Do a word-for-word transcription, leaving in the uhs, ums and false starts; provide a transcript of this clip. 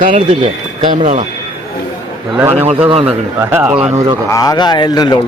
എടുത്തില്ലേ ക്യാമറ? വാണിയംകുളത്തൊക്കെ വന്നേക്കണ്, കൊള്ളനൂരൊക്കെ. ആകെ അയലല്ലോ.